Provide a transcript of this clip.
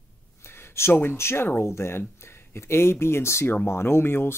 So in general then, if A, B, and C are monomials,